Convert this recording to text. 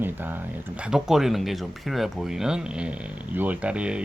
예, 좀 다독거리는 게 좀 필요해 보이는 6월 달에.